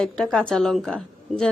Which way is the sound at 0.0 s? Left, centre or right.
Centre.